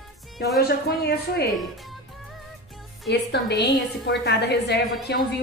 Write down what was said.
Então eu já conheço ele. Esse também, esse Portada Reserva aqui é um vinho